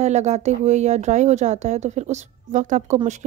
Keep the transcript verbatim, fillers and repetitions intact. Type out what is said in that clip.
लगाते हुए या ड्राई हो जाता है तो फिर उस वक्त आपको मुश्किल।